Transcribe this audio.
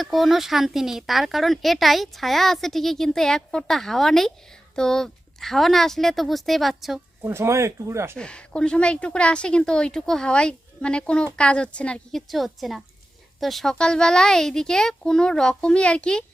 কোনো শান্তি নেই। তার কারণ এটাই, ছায়া আছে ঠিকই কিন্তু এক ফোঁটা হাওয়া নেই। তো হাওয়া না আসলে তো বুঝতেই পারছো। কোন সময় একটু করে আসে? কোন সময় একটু করে আসে, কিন্তু ওইটুকু হাওয়াই মানে কোনো কাজ হচ্ছে না আর কি, কিচ্ছু হচ্ছে না। তো সকালবেলা এইদিকে কোনো রকমই আর কি।